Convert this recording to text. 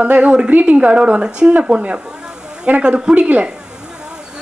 வந்தா ஏதோ ஒரு கிரீட்டிங் கார்டோட வந்தா, சின்ன பொண்ணு. அப்போ எனக்கு அது பிடிக்கல.